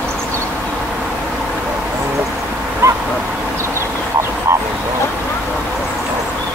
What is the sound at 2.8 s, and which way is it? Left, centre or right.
Bow-wow, right.